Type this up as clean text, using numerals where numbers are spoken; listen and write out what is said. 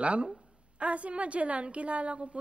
Ah, si Magellan, kilala ko po.